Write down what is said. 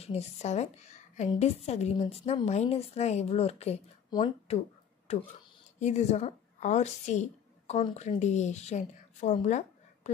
Is 7 and டிஸ்அக்ரிமெண்ட்ஸ்னால் மைனஸ்னால் எவ்வளோ இருக்குது? 1 2 2. இதுதான் RC concurrent deviation formula.